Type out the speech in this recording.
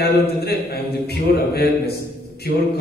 ಯಾರು ಅಂತಂದ್ರೆ I am the pure awareness, pure.